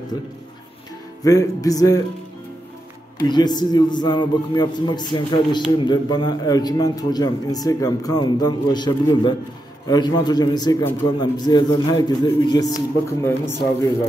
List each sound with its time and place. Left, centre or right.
1.2 s a man's voice: centre
3.3 s a man's voice: centre